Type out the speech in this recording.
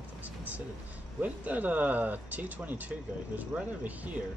Things considered. Where did that T-22 go? He was right over here.